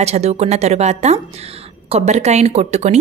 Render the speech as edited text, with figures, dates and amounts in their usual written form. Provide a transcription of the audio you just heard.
చదువుకున్న తరువాత కొబ్బరికాయను కొట్టుకొని.